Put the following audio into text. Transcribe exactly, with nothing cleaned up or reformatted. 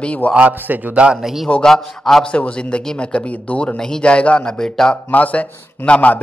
वो आपसे जुदा नहीं होगा, आपसे वो ज़िंदगी में कभी दूर नहीं जाएगा, ना बेटा माँ से ना माँ।